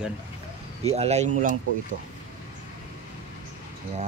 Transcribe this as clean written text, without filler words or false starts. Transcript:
I-align mo lang po ito. Ayan.